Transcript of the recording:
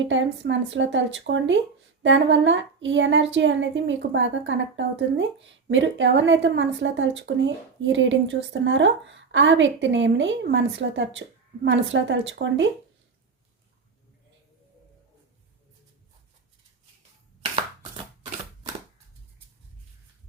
Times మనసులో తలుచుకోండి. దానివల్ల ఈ ఎనర్జీ అనేది మీకు బాగా కనెక్ట్ అవుతుంది. మీరు ఎవరినైతే మనసులో తలుచుకుని ఈ రీడింగ్ చూస్తున్నారో ఆ వ్యక్తి నేమ్ని మనసులో తలుచుకోండి.